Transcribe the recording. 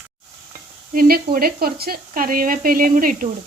ഇതിന്റെ കൂടെ കുറച്ച് കറിവേപ്പിലയും കൂടെ ഇട്ട് കൊടുക്കാം.